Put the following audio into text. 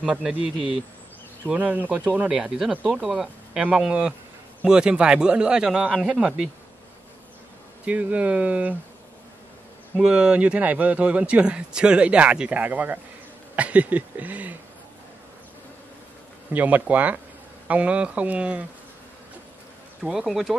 Mật này đi thì chúa nó có chỗ nó đẻ thì rất là tốt các bác ạ. Em mong mưa thêm vài bữa nữa cho nó ăn hết mật đi. Chứ mưa như thế này thôi vẫn chưa đẩy đà gì cả các bác ạ. Nhiều mật quá, ong nó không, chúa không có chỗ.